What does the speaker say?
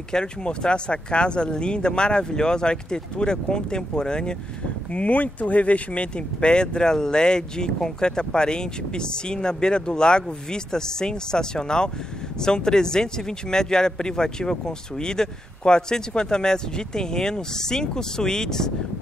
Quero te mostrar essa casa linda, maravilhosa, arquitetura contemporânea, muito revestimento em pedra, LED, concreto aparente, piscina, beira do lago, vista sensacional. São 320 metros de área privativa construída, 450 metros de terreno, 5 suítes,